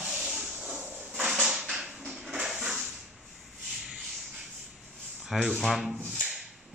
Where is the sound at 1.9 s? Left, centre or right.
Right.